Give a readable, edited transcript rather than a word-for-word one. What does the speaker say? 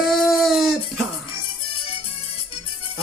¡Epa!